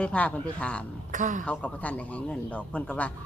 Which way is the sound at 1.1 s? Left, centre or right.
Right.